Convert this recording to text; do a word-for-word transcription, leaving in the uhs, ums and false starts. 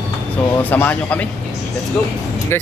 So samahan nyo kami. Let's go! Guys,